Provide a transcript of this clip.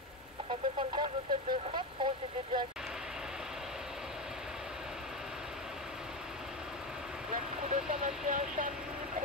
375 au 7 2 fois pour OCT direct. Yankee 221 Charlie.